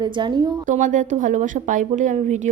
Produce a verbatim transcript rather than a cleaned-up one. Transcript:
জানিও। তোমাদের এত ভালোবাসা পাই বলেই আমি ভিডিও।